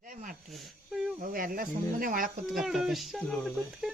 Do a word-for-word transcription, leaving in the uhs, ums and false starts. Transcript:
ಮಾಡ್ತೀವಿ ಅವೆಲ್ಲ ಸುಮ್ಮನೆ ಒಳಗೆ ಕುತ್ಕೊತದೆ.